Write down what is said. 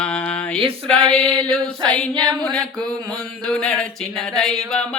ఇశ్రాయేలు సైన్యమునకు ముందు నడచిన దైవమా.